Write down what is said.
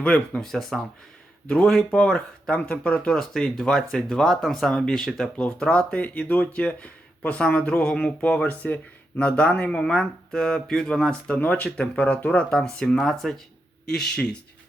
Вимкнувся сам. Другий поверх, там температура стоїть 22, там саме більші тепловтрати йдуть по саме другому поверсі. На даний момент 11:30 ночі температура там 17,6.